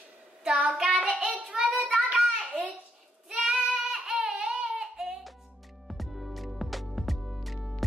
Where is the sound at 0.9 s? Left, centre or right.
Right.